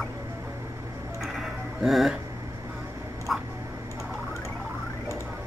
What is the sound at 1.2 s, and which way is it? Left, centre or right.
Music, centre.